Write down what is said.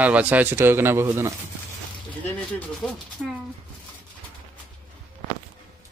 ᱟᱨ ᱵᱟᱪᱷᱟᱣ ᱪᱷᱩᱴᱟᱹᱣ ᱠᱟᱱᱟ ᱵᱟᱹᱦᱩ ᱫᱚ ᱱᱟᱜ᱾ ᱰᱤᱡᱟᱭᱤᱱ ᱮᱭ ᱴᱟᱭᱤᱯ ର ତ? ᱦᱮᱸ᱾